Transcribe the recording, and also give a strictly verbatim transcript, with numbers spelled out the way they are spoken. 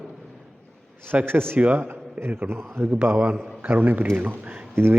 சக்ஸஸிவாக இருக்கணும். அதுக்கு பகவான் கருணை புரியணும். இதுவே.